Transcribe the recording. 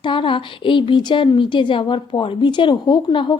তারা এই বিচার মিটে যাওয়ার পর, বিচার হোক না হোক।